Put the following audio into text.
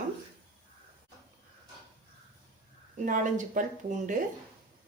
4-5 பல் பூண்டு.